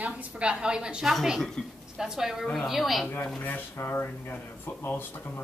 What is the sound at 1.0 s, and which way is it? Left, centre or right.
A woman's voice, centre.